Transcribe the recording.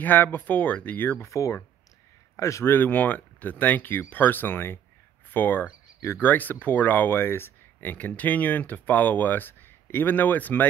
Have before, the year before. I just really want to thank you personally for your great support always and continuing to follow us, even though it's May.